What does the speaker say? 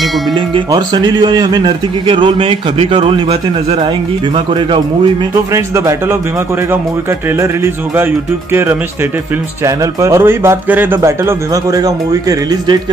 को मिलेंगे। और सनी लियोनी हमें नर्तकी के रोल में एक खबरी का रोल निभाते नजर आएंगी भीमा कोरेगांव मूवी में। तो friends, the battle of Bhima Koregaon movie का ट्रेलर रिलीज होगा यूट्यूब के रमेश थेटे फिल्म्स चैनल पर। और वही बात करें the battle of Bhima Koregaon movie के रिलीज डेट के